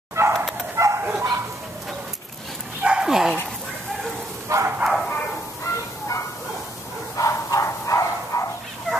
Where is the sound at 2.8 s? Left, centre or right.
Centre.